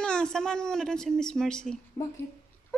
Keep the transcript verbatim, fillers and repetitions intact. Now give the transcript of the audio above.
Na, samahan mo muna doon si Miss Mercy. Bakit?